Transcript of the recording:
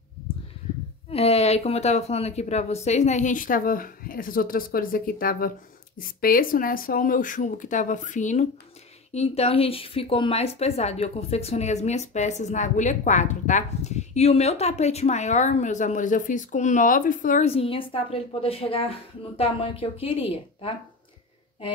Aí, como eu tava falando aqui pra vocês, né, a gente tava... Essas outras cores aqui tava espesso, né, só o meu chumbo que tava fino. Então, gente, ficou mais pesado. E eu confeccionei as minhas peças na agulha 4, tá? E o meu tapete maior, meus amores, eu fiz com 9 florzinhas, tá? Pra ele poder chegar no tamanho que eu queria, tá?